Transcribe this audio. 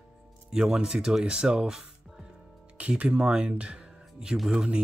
you're wanting to do it yourself, keep in mind you will need